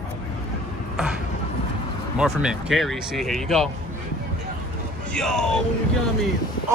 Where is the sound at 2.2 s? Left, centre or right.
Centre.